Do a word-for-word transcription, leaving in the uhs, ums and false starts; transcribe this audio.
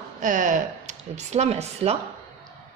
آه البصله معسله.